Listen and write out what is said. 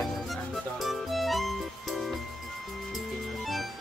I'm Anton. I'm 18 years old.